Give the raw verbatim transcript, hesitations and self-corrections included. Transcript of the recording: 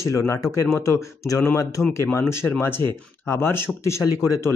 ছিল নাটকের মতো জনমাধ্যমকে মানুষের মাঝে আবার শক্তিশালী করে তোলা।